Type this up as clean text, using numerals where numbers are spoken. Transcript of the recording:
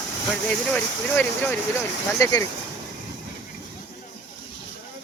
ഇതിന് വരും, ഇതിന് വരും, ഇതിന് വരും, ഇതിന് വരും. നല്ല കയറി.